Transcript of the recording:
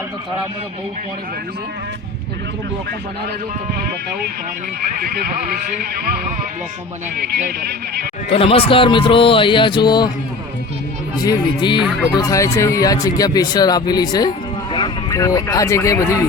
તો તળાવમાં તો બહુ પાણી ભર્યું છે. તો મિત્રો, બ્લોકમાં બનાવી રહેજો, તમને બતાવું પાણી કેટલું ભરેલું છે અને બ્લોકમાં બનાવી. જય બાબા. તો નમસ્કાર મિત્રો, અહીંયા જુઓ, જે વિધિ બધું થાય છે એ આ જગ્યા સ્પેશિયલ આપેલી છે. તો આ જગ્યાએ બધી.